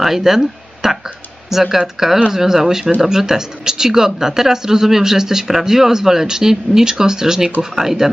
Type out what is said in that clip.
Aiden? Tak. Zagadka, rozwiązałyśmy dobrze test. Czcigodna, teraz rozumiem, że jesteś prawdziwą zwolenniczką strażników Aiden.